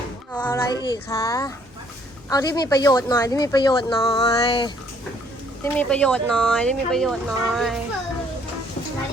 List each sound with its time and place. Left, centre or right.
0.3 s child singing: centre
2.3 s a woman's voice: centre